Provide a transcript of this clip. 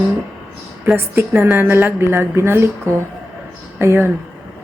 Plastic na nalaglag, binalik ko. Ayun.